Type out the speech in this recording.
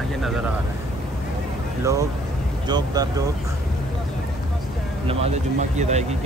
ये नज़र आ रहा है। लोग जोक दर जोक नमाज जुम्मा की अदायगी।